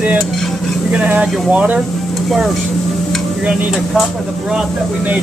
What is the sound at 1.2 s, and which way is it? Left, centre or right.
Speech, right.